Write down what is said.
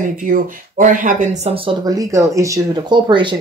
If you are having some sort of a legal issue with a corporation,